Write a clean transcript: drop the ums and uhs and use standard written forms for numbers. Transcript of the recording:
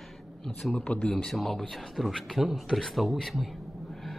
Ну, це ми подивимося, мабуть, трошки. Ну, 308.